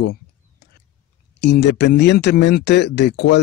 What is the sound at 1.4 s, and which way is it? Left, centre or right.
Speech, left.